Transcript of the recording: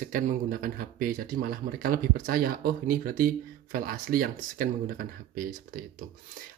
Scan menggunakan HP. Jadi malah mereka lebih percaya, oh ini berarti file asli yang di-scan menggunakan HP, seperti itu.